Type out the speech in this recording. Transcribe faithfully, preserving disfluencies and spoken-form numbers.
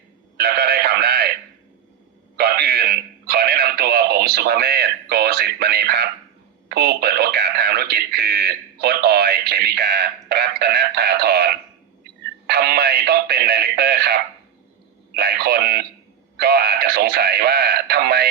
แล้วก็ได้ทำได้ ก่อนอื่นขอแนะนำตัวผมสุภเมธโกสิทธิ์มณีพัฒน์ผู้เปิดโอกาสทางธุรกิจคือโค้ชออยเคมิกา รัตนภาธร ทำไมต้องเป็น director ครับ หลายคน ก็อาจจะสงสัยว่าทำไม